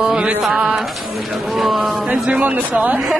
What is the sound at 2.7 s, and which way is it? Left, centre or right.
Speech, right.